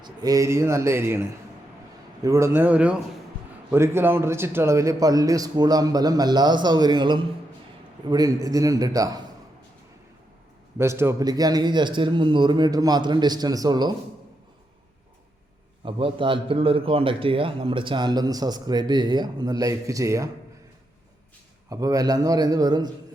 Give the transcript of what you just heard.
Area നല്ല ഏരിയയാണ്. ഇവിടുന്ന് ഒരു 1 കിലോമീറ്റർ ചുറ്റളവിൽ പള്ളി, സ്കൂൾ, അമ്പലം, എല്ലാ സൗകര്യങ്ങളും ഇവിടെ ഇതിനുണ്ട് കേട്ടോ. ബസ് സ്റ്റോപ്പിലേക്കാണെങ്കിൽ ജസ്റ്റ് ഒരു 300 മീറ്റർ മാത്രം ഡിസ്റ്റൻസ് ഉള്ളൂ. അപ്പോൾ താല്പര്യമുള്ളവർ കോൺടാക്റ്റ് ചെയ്യുക. നമ്മുടെ ചാനലൊന്ന് സബ്സ്ക്രൈബ് ചെയ്യുക, ഒന്ന് ലൈക്ക് ചെയ്യുക. അപ്പോൾ വില എന്ന് പറയുന്നത് വെറും